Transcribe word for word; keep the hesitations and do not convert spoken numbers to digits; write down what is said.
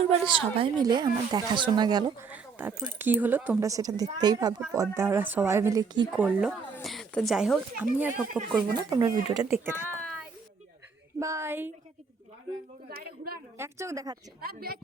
বাড়ির সবাই মিলে আমার দেখাশোনা গেল। তারপর কি হলো তোমরা সেটা দেখতেই পাবে, পদ্মা ওরা সবাই মিলে কি করলো। তো যাই হোক, আমি আর বকবক করবো না, তোমরা ভিডিওটা দেখতে থাকো। বাই। এক চোখ দেখাচ্ছে।